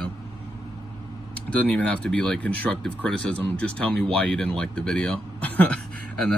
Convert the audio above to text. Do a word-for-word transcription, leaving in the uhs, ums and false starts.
It doesn't even have to be like constructive criticism. Just tell me why you didn't like the video. And then